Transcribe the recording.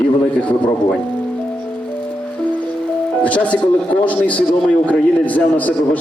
І великих випробувань. В часі, коли кожний свідомий українець взяв на себе.